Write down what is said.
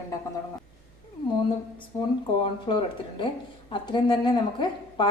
ഉണ്ടാക്കാൻ തുടങ്ങാം. 3 spoon cornflour എടുത്തിട്ടുണ്ട്. അത്രയും തന്നെ നമുക്ക്.